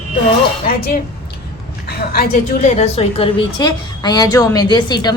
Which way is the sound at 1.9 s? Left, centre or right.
Left.